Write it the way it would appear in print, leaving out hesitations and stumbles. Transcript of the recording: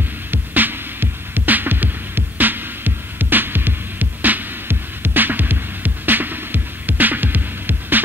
(no speech)